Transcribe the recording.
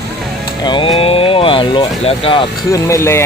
โอ้ แล้วก็คลื่นไม่แรง